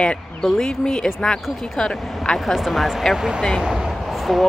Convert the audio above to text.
And believe me, it's not cookie cutter. I customize everything for